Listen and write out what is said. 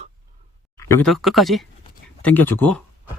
여기도 끝까지 당겨주고.